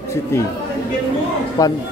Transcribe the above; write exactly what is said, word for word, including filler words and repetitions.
City. Pan.